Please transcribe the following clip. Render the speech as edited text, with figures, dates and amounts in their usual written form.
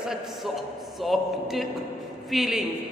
Such soft, soft feelings.